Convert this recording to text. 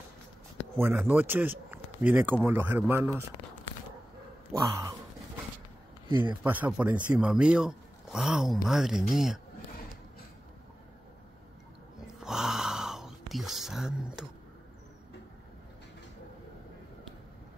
Buenas noches. Miren como los hermanos. ¡Wow! Miren, pasa por encima mío. ¡Wow! Madre mía. ¡Wow! Dios santo.